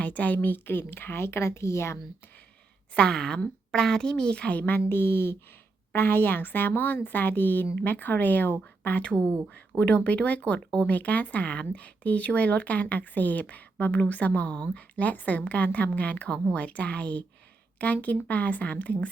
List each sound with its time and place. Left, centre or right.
0.0 s a woman's voice: left
2.9 s a child's voice: left
4.5 s a woman's voice: left
5.9 s a woman's voice: left
9.6 s speech: left